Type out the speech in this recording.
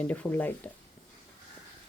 ഫുള്ളായിട്ട്.